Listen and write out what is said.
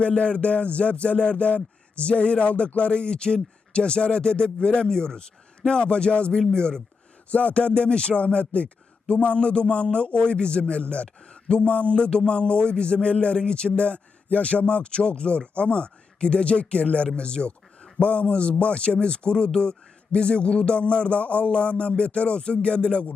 Meyvelerden, zebzelerden zehir aldıkları için cesaret edip veremiyoruz. Ne yapacağız bilmiyorum. Zaten demiş rahmetlik, dumanlı dumanlı oy bizim eller. Dumanlı dumanlı oy bizim ellerin içinde yaşamak çok zor ama gidecek yerlerimiz yok. Bağımız, bahçemiz kurudu. Bizi kurudanlar da Allah'ından beter olsun, kendine kurudu.